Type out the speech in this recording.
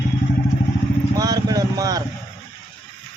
मार मिळून मार.